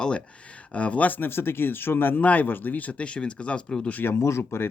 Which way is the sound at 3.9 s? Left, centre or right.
Left.